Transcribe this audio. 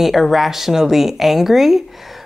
Irrationally angry.